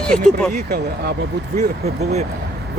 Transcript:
Не тупо. приїхали, а мабуть, ви були.